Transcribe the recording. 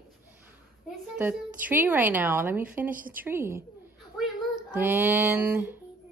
The tree right now. Let me finish the tree. Wait, look. Then.